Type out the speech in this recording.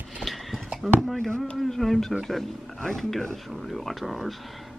Oh my gosh, I'm so excited. I can get so many watches.